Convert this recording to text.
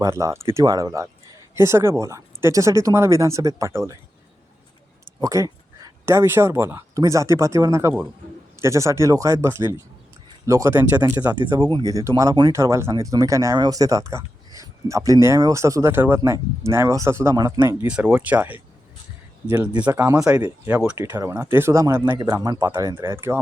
उभारलात, किती वाढवलात, हे सगळं बोला. त्याच्यासाठी तुम्हाला विधानसभेत पाठवलं आहे. ओके, त्या विषयावर बोला. तुम्ही जातीपातीवर नका बोलू. त्याच्यासाठी लोकं आहेत बसलेली. लोकं त्यांच्या त्यांच्या जातीचं बघून घेतील. तुम्हाला कोणी ठरवायला सांगितलं? तुम्ही काय न्यायव्यवस्थेत आहात का? आपली न्यायव्यवस्थासुद्धा ठरवत नाही, न्यायव्यवस्थासुद्धा म्हणत नाही, जी सर्वोच्च आहे, जिचं कामच आहे ते ह्या गोष्टी ठरवणं, ते सुद्धा म्हणत नाही की ब्राह्मण पाताळेंद्र आहेत किंवा.